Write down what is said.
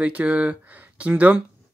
Avec Kingdom.